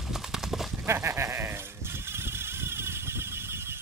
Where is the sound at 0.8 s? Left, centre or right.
Right.